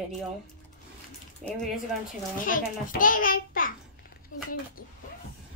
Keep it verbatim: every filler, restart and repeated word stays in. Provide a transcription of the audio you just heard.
Video. Maybe this is gonna take longer Okay, than I thought. Stay right back. I'm gonna get